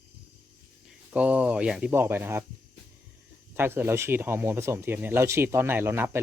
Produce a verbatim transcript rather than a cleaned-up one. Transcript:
ก็อย่างที่บอกไปนะครับ ถ้าเกิดเราฉีดฮอร์โมนผสมเทียมเนี่ยเราฉีดตอนไหนเรานับไป